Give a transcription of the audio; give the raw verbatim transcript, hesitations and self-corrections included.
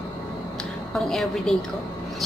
Pang everyday ko.